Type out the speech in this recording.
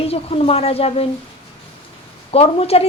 যখন মারা যাবেন, কর্মচারী।